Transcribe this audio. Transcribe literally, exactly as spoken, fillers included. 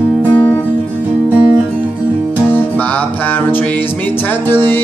My parents raised me tenderly.